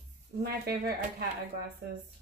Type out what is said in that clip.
My favorite are cat eye glasses.